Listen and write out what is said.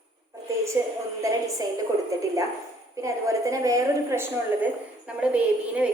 പ്രത്യേകിച്ച് ഒന്നും തന്നെ ഡിസൈനിൽ കൊടുത്തിട്ടില്ല. പിന്നെ അതുപോലെ തന്നെ വേറൊരു പ്രശ്നമുള്ളത്, നമ്മൾ ബേബീനെ.